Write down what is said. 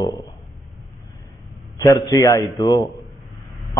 ಚರ್ಚೆಯಾಯಿತು.